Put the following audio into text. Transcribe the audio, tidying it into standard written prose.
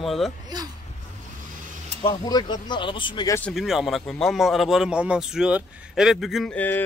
Arada. Bak buradaki kadınlar araba sürmeyi gerçekten bilmiyor amına koyayım. Mal mal arabaları mal mal sürüyorlar. Evet bugün.